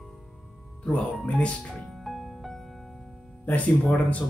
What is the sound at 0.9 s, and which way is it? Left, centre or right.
Speech, left.